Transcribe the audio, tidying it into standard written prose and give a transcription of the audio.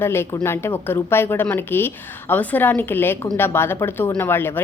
లేకుండా, అంటే ఒక్క రూపాయి కూడా మనకి అవసరానికి లేకుండా బాధపడుతూ ఉన్న వాళ్ళు ఎవరైతే.